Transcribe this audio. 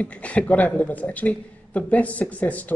You've got to have limits. Actually, the best success story.